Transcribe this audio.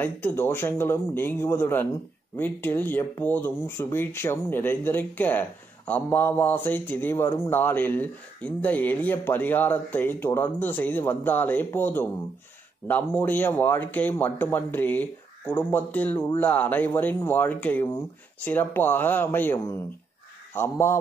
அனைத்து தோஷங்களும் நீங்குவதுடன் வீட்டில் எப்போதும் சுபீட்சம் நிறைந்திருக்க அமாவாசை திதி வரும் நாளில் இந்த எளிய பரிகாரத்தை தொடர்ந்து செய்து வந்தாலே போதும். நம்முடைய வாழ்க்கை மட்டுமன்றி குடும்பத்தில் உள்ள அனைவரின் வாழ்க்கையும் சிறப்பாக அமையும்.